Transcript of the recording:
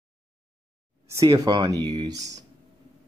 CFR News.